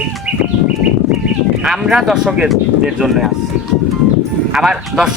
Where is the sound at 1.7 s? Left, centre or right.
Centre.